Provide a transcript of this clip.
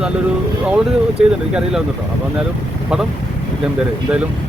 നല്ലൊരു ഓൾറെഡി ചെയ്തിട്ടുണ്ട്, എനിക്കറിയില്ലായിരുന്നു കേട്ടോ. അപ്പോൾ എന്നാലും പടം ഗംഭീരം. എന്തായാലും.